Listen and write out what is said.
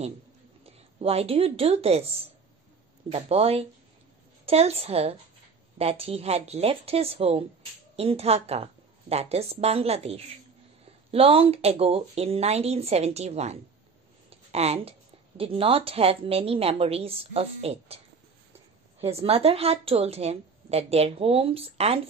Him, "Why do you do this?" The boy tells her that he had left his home in Dhaka, that is Bangladesh, long ago in 1971 and did not have many memories of it. His mother had told him that their homes and